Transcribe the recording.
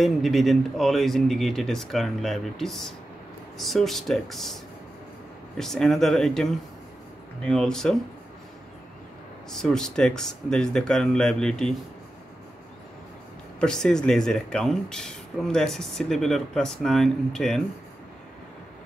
Same dividend always indicated as current liabilities. Source tax, it's another item new also. Source tax, that is the current liability. Purchase ledger account from the SSC level or class 9 and 10.